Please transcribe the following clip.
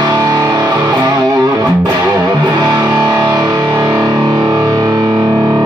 (no speech)